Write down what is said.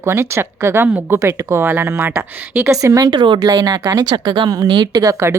చక్కగా ముగ్గు పెట్టుకోవాలన్నమాట. ఇక సిమెంట్ రోడ్లైనా కానీ చక్కగా నీట్గా.